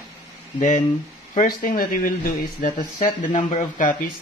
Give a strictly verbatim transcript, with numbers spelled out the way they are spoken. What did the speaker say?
Then first thing that we will do is that to set the number of copies.